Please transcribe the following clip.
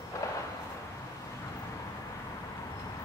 (no speech)